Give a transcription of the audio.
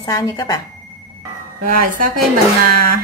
Sao nha các bạn. Rồi sau khi mình